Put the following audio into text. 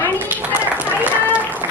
आणि खरंच.